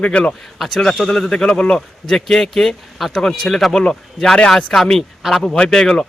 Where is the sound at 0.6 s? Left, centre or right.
Centre.